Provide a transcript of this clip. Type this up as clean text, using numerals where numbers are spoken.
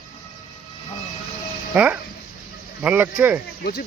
হ্যাঁ, ভালো লাগছে। বলছি।